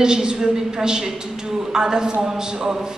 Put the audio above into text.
Villages will be pressured to do other forms of